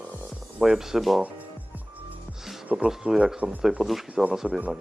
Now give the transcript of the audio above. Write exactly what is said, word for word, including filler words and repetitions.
Moje psy, bo po prostu jak są tutaj poduszki, to one sobie na